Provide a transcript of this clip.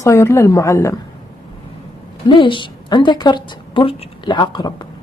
صاير له المعلم. ليش؟ عنده كرت برج العقرب.